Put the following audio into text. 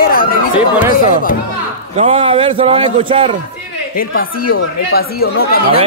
Sí, por eso. No van a ver, solo van a escuchar. El pasillo, no caminando.